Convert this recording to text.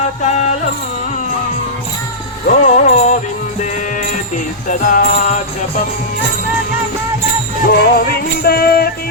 కాలం గోవిందేతి సదా జపం గోవిందేతి.